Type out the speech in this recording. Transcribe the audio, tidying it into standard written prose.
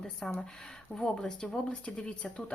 Де саме? В області. В області, дивіться, тут.